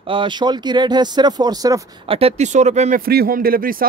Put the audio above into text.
Shawl की rate है सिर्फ और सिर्फ 3800 रुपये में, free home delivery.